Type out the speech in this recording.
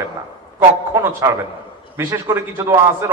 না, কখনো ছাড়বেন না। বিশেষ করে কিছু দোয়া আছে।